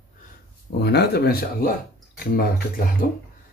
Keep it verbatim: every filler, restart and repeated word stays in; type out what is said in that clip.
وهنا دابا ان شاء الله كما كتلاحظوا.